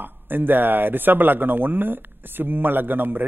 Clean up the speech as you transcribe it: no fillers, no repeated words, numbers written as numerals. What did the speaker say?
இந்த ரிஷப லக்னம் 1, சிம்ம லக்னம்.